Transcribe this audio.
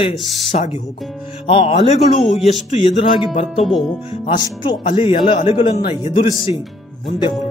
ಸಾಗಿ ಹೋಗು. ಆ ಅಲೆಗಳು ಎಷ್ಟು ಎದುರಾಗಿ ಬರ್ತವೋ ಅಷ್ಟು ಅಲೆಗಳನ್ನು ಎದುರಿಸಿ ಮುಂದೆ ಹೊರಡು.